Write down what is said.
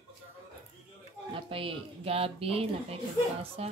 Napay gabi, napay kalbasa.